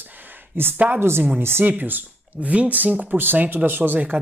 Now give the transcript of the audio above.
Estados e municípios, 25% das suas arrecadações.